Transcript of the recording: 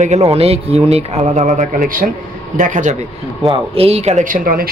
গেলে অনেক ইউনিক আলাদা আলাদা কালেকশন দেখা যাবে। ওয়াও, এই কালেকশনটা অনেক।